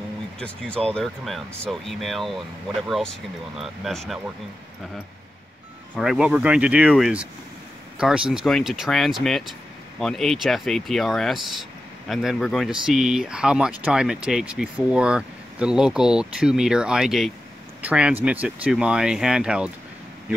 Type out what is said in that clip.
We just use all their commands, so email and whatever else you can do on that, mesh networking. All right, what we're going to do is Carson's going to transmit on HF APRS, and then we're going to see how much time it takes before the local 2-meter iGate transmits it to my handheld.